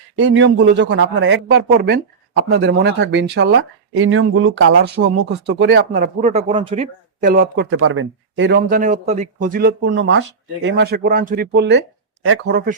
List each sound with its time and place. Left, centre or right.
0.2 s a man's voice: right